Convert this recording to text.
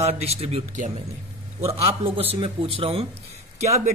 Distribute किया मैंने। और आप लोगों से मैं पूछ रहा हूं, क्या।